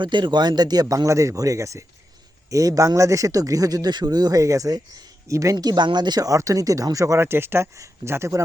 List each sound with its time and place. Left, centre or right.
0.0 s speech: right
4.4 s speech: right